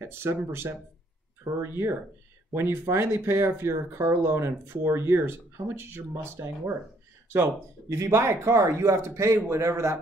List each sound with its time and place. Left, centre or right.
0.0 s speech: right
7.9 s a man's voice: right